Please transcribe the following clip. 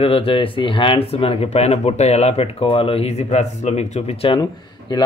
ఈరోజు వచ్చేసి హ్యాండ్స్ మనకి పైన బుట్ట ఎలా పెట్టుకోవాలో ఈజీ ప్రాసెస్లో మీకు చూపించాను. ఇలా.